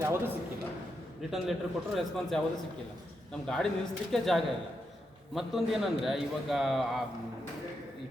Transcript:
ಯಾವುದೂ ಸಿಕ್ಕಿಲ್ಲ. Return letter ಕೊಟ್ಟರು ರೆಸ್ಪಾನ್ಸ್ ಯಾವುದೂ ಸಿಕ್ಕಿಲ್ಲ. ನಮ್ಮ ಗಾಡಿ ನಿಲ್ಲಿಸಲಿಕ್ಕೆ ಜಾಗ ಇಲ್ಲ. ಮತ್ತೊಂದು ಏನಂದರೆ, ಇವಾಗ ಈ.